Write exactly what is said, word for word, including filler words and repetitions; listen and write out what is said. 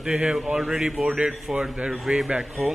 They have already boarded for their way back home.